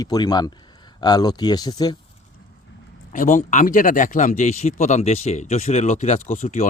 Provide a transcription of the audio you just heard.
পরিমাণ লতি এসেছে। এবং আমি যেটা দেখলাম যে এই শীতপ্রধান দেশে যশোরের লতিরাজ কচুটি।